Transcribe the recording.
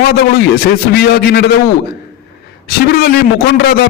ಸಂವಾದಗಳು ಯಶಸ್ವಿಯಾಗಿ ನಡೆದವು. ಶಿಬಿರದಲ್ಲಿ ಮುಖಂಡರಾದ.